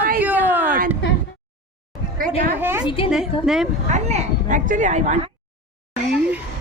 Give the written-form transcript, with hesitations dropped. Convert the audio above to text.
Cute. Name? Actually, I want.